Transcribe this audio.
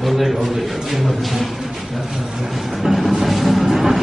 עוד רגע, עוד רגע.